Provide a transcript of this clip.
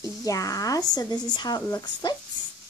Yeah, so this is how it looks like.